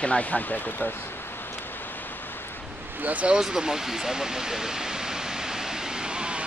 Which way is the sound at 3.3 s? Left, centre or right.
Centre.